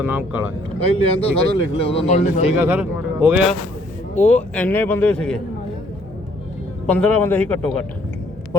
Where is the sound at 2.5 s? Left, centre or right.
Centre.